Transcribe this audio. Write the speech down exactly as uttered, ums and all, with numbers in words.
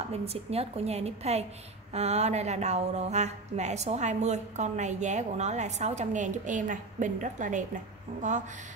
Bình xịt nhớt của nhà Nippei. À, đây là đầu rồi ha, mã số hai mươi. Con này giá của nó là sáu trăm ngàn giúp em này, bình rất là đẹp này, không có.